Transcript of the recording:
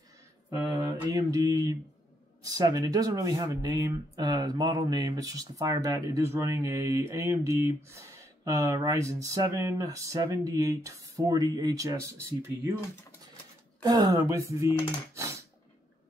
AMD 7. It doesn't really have a name, model name. It's just the Firebat. It is running a AMD Ryzen 7 7840HS CPU with the